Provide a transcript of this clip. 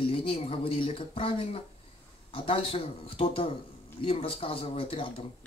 Они им говорили, как правильно, а дальше кто-то им рассказывает рядом.